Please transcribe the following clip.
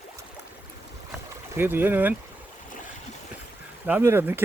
그래도 얘는 남이라도 이렇게.